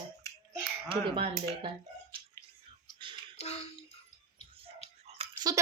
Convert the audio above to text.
किती बांधलंय काय.